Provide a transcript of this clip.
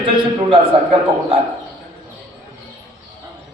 చిత్తశుద్ధి ఉండాలి, సంకల్పం ఉండాలి.